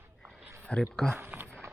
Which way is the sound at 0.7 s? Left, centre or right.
Left.